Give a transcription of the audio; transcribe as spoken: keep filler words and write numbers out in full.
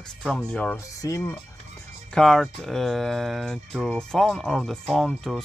From your SIM card uh, to phone or the phone to